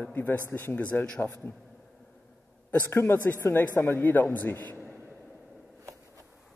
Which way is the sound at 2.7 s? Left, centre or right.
Left.